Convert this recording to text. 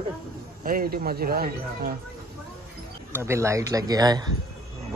ଏଇଠି ମଝିରେ। हाँ, अभी लाइट लग गया है।